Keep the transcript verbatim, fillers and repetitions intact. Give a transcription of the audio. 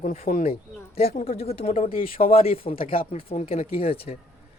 কোনো ফোন নেই? না। তো এখনকার যুগে তো মোটামুটি সবারই ফোন থাকে, আপনার ফোন কেন, কি হয়েছে?